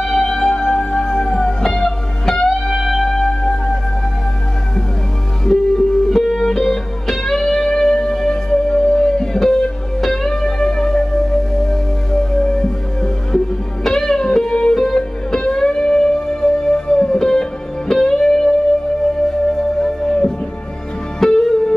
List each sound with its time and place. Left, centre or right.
0.0 s music: centre
2.7 s music: centre
3.2 s music: centre
5.4 s music: centre
19.5 s music: centre
21.2 s music: centre